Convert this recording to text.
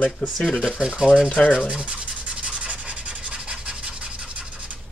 Make the suit a different color entirely.